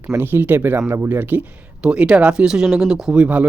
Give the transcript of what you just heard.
মানে হিল টাইপের আমরা বলি আর কি। তো এটা রাফ ইউজের জন্য কিন্তু খুবই ভালো।